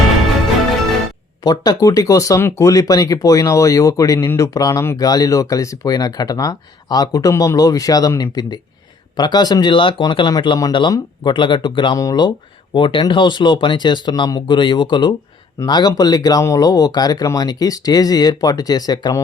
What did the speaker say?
పొట్టకూటి కోసం కూలి పనికి పోయిన ఓ యువకుడి నిండు ప్రాణం గాలిలో కలిసిపోయిన ఘటన ఆ కుటుంబంలో విషాదం నింపింది. ప్రకాశం జిల్లా కొనకనమిట్ల మండలం గొట్లగట్టు గ్రామంలో ఓ టెంట్ హౌస్లో పనిచేస్తున్న ముగ్గురు యువకులు నాగంపల్లి గ్రామంలో ఓ కార్యక్రమానికి స్టేజీ ఏర్పాటు చేసే క్రమంలో.